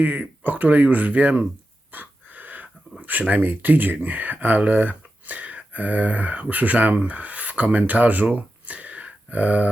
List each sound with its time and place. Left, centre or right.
0.0 s speech: right
1.9 s wheeze: right
3.1 s speech: right